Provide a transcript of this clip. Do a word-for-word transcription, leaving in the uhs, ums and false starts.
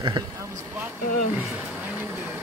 I was walking. I knew the.